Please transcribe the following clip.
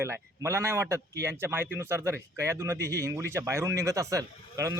आहे. मला नाही वाटत की यांच्या माहितीनुसार जर कयाधू नदी ही हिंगोलीच्या बाहेरून निघत असेल, कळमनुरी.